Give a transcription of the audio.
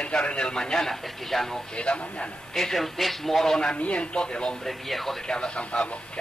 Entrar en el mañana, es que ya no queda mañana. Es el desmoronamiento del hombre viejo de que habla San Pablo, que